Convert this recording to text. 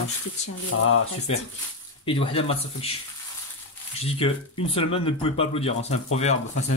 Je te tiens les Ah, super. إيد وحدة ما تصفقش. Je dis qu'une seule main ne pouvait pas applaudir, hein. C'est un proverbe, enfin.